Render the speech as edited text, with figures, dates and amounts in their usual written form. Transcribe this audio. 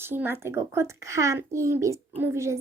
Ma tego kotka i mówi, że